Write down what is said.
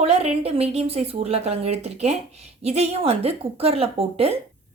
போல் 2 medium size உருளைக்கிழங்கு எடுத்திருக்கேன். இதையும் வந்து குக்கரில் போட்டு.